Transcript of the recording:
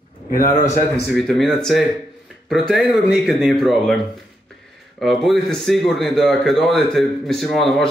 I naravno, setim se vitamina C. Protein vam nikad nije problem. Budite sigurni da kad odete, mislim ono, možda